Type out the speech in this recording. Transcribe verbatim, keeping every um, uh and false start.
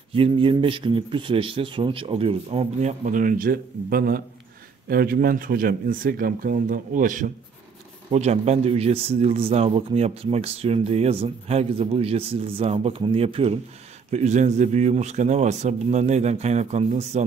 yirmi yirmi beş günlük bir süreçte sonuç alıyoruz. Ama bunu yapmadan önce bana Ercüment Hocam Instagram kanalından ulaşın. Hocam ben de ücretsiz yıldızname bakımı yaptırmak istiyorum diye yazın. Herkese bu ücretsiz yıldızname bakımını yapıyorum. Ve üzerinizde büyü, muska ne varsa bunlar neyden kaynaklandığını size